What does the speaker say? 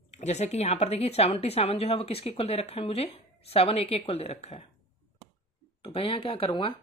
जैसे कि यहाँ पर देखिए 77 जो है वो किसके इक्वल दे रखा है मुझे, 7a के इक्वल दे रखा है। तो मैं यहाँ क्या करूँगा,